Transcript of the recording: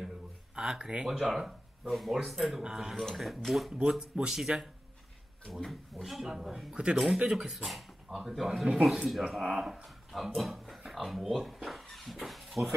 얼굴. 아, 그래? 뭔지 알아? 너 머리 스타일도 그렇고 지금. 그, 못 시절? 그 뭐지? 뭐 시절 뭐야? 그때 너무 빼족했어. 아, 그때 완전 못 시절. 아. 아, 뭐.